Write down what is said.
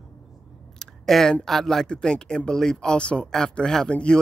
And I'd like to think and believe also, after having you